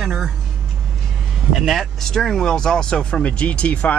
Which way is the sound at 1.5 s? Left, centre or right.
Centre.